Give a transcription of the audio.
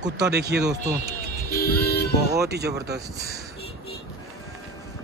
कुत्ता देखिए दोस्तों, बहुत ही ज़बरदस्त।